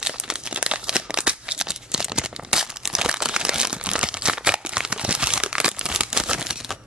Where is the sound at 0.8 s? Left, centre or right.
Right.